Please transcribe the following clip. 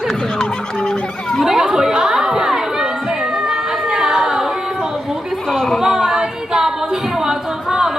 무대가 저희가 앞이 아니어서 그런데 안녕. 여기서 보겠더라고요. 고마워요, 진짜 먼 길 와줘서.